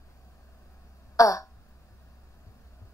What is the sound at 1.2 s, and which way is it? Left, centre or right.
Throat clearing, left.